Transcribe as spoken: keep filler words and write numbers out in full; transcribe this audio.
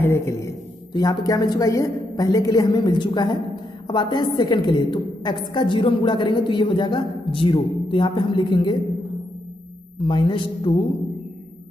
पहले के लिए। तो यहाँ पे क्या मिल चुका है, ये पहले के लिए हमें मिल चुका है। अब आते हैं सेकंड के लिए, तो x का जीरो में गुणा करेंगे तो ये हो जाएगा जीरो। तो यहाँ पे हम लिखेंगे माइनस टू।